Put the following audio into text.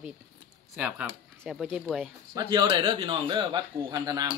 แซ่บครับ แซ่บบ่เจ๊บวย มาเที่ยวได้เด้อพี่น้องเด้อ วัดกู่คันธนาม